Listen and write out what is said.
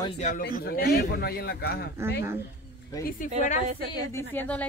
El diablo puso el teléfono ahí en la caja. Ajá. Y si fuera así, diciéndole.